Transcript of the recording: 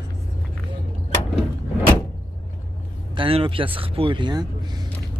Tonirovkasi qilib qo'yilgan.